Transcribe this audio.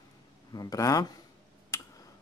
Dobra.